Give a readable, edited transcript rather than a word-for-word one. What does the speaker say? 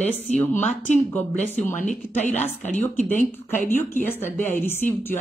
Bless you. Martin, God bless you. Mwaniki Tyrus Kariuki, thank you. Kariuki, yesterday I received your